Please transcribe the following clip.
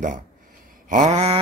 아.